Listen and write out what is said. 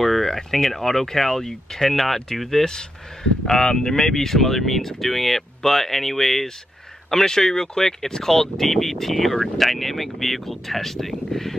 Or I think in AutoCal you cannot do this. There may be some other means of doing it, but anyways, I'm gonna show you real quick. It's called DVT, or Dynamic Vehicle Testing.